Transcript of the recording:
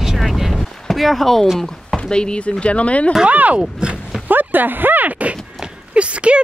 Sure I did. We are home, ladies and gentlemen. Whoa! What the heck? You scared